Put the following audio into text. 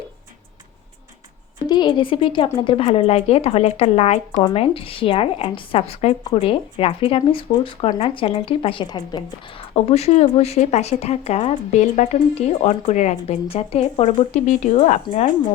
যদি এই রেসিপিটি আপনাদের ভালো লাগে তাহলে একটা like, comment, share and subscribe করে রাফি রামিস ফুডস কর্নার চ্যানেলটির পাশে থাকবেন। অবশ্যই অবশ্যই পাশে থাকা বেল বাটনটি অন করে রাখবেন, যাতে পরবর্তী ভিডিও আপনার।